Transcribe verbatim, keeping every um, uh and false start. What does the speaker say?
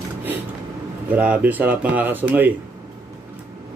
Grabe sarap mga kasunoy.